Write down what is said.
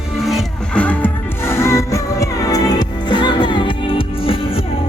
ออกตามหาแล้วไงถ้าไม่ใช่เธอ